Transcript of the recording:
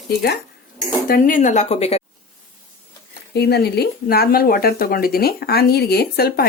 ಈಗ ತಣ್ಣೀರಿನಲ್ಲಿ ಹಾಕೋಬೇಕು. ಈಗ ನಾನಿಲ್ಲಿ ನಾರ್ಮಲ್ ವಾಟರ್ ತಗೊಂಡಿದ್ದೀನಿ. ಆ ನೀರಿಗೆ ಸ್ವಲ್ಪ